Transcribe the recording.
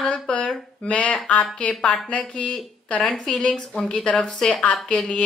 पर मैं आपके पार्टनर की करंट फीलिंग्स, उनकी तरफ से आपके लिए।